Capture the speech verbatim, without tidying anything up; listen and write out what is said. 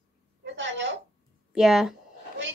Nathaniel? Yeah.